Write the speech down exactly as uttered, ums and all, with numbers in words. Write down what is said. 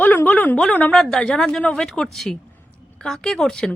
বলুন বলুন বলুন, আমরা জানার জন্য ওয়েট করছি। কাকে করছেন?